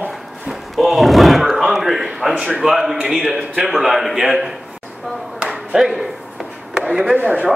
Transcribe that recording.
Oh, my, we're hungry. I'm sure glad we can eat at the Timberland again. Hey, how you been there, Sean?